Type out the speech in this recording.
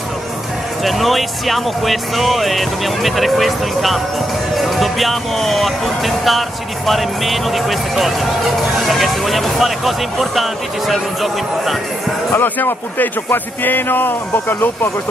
Cioè noi siamo questo e dobbiamo mettere questo in campo, non dobbiamo accontentarci di fare meno di queste cose, perché se vogliamo fare cose importanti ci serve un gioco importante. Allora siamo a punteggio quasi pieno, in bocca al lupo a questo.